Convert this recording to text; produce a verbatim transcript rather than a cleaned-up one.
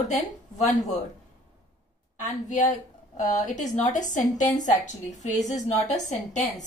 Than one word. And we are, uh, it is not a sentence actually. Phrase is not a sentence.